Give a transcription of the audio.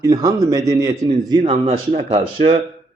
İlhanlı medeniyetinin zihin anlayışına karşı.